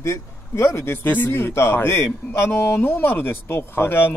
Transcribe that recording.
で、いわゆるデスビリューターで、ノーマルですと、ここで。